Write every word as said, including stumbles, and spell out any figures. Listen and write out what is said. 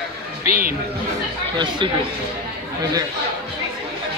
Bean. That's secret. Right there.